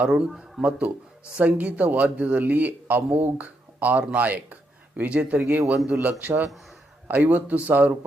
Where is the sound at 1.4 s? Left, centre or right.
Right.